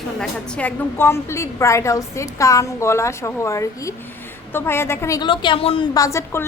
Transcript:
দেখাচ্ছি একদম complete bridal set, কান গলা সহ আর কি। তো ভাইয়া দেখেন এগুলো কেমন বাজেট করলে?